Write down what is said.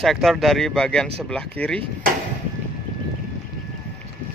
Sektor dari bagian sebelah kiri.